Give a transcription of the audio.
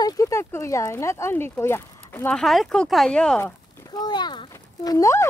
Kita, kuya. Not only kuya. Mahal ko kayo. Kuya. No.